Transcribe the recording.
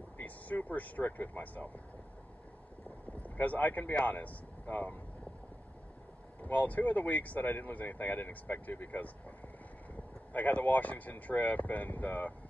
Be super strict with myself. Because I can be honest, well, 2 of the weeks that I didn't lose anything, I didn't expect to, because I had the Washington trip and